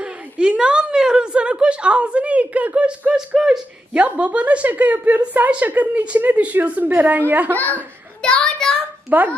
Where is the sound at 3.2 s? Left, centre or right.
Centre; by 5.5 s right.